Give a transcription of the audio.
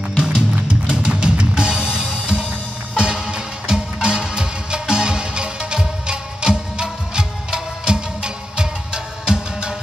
(no speech)